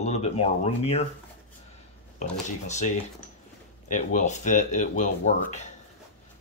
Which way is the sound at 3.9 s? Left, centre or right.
Left.